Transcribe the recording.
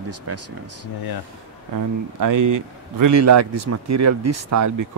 These specimens. Yeah. And I really like this material, this style, because